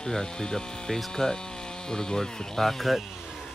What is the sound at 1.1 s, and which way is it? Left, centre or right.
Speech, centre.